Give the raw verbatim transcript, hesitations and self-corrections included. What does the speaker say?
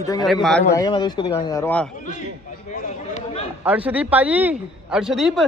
अरे मार भाई, मैं तो इसको दिखाने जा रहा हूँ। अर्शदीप पाजी, अर्शदीप।